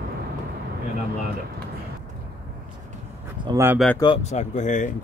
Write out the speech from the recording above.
And I'm lined up. So I'm lined back up so I can go ahead and